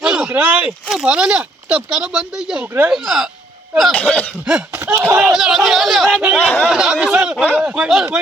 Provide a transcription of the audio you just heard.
ઉઘરાઈ. એ ભરો લ્યા, ટપકારો બંધ થઈ જાય. ઉઘરાઈ. અલા, અલા, અલા. કોઈ.